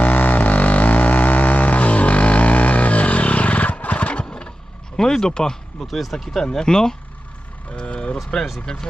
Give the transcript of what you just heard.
No i dupa. Bo tu jest taki ten, nie? No. Rozprężnik, tak?